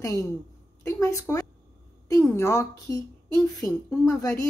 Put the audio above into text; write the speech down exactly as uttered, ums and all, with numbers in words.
Tem, tem mais coisa. Tem nhoque, enfim, uma variedade.